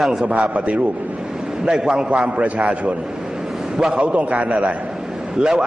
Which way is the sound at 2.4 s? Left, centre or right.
Right.